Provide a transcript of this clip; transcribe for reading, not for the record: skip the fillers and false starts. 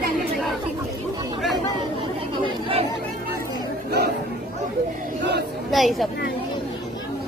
Nice.